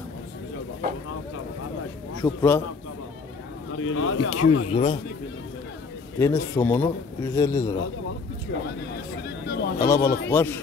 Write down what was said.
Çupra 200 lira. Deniz somonu 150 lira. Alabalık var.